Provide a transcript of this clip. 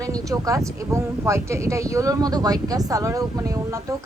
নিচেও কাজ এবং হোয়াইট, এটা ইয়েলোর মধ্যে হোয়াইট কাজ, সালোয়ারেও মানে ওড়নাতেও।